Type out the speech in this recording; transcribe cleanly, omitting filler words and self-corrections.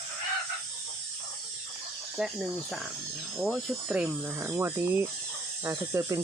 และ13โอ้ชุดเต็มนะคะ งวดนี้ถ้าเกิดเป็น